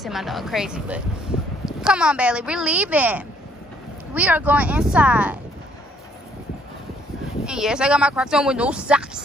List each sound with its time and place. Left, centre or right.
0.0 s speech: centre
7.4 s speech: centre